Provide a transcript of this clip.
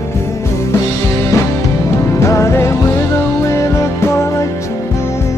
ခဲ့ငါနဲ့ဝေတော့ဝေလို့သွားလိုက်ချင်။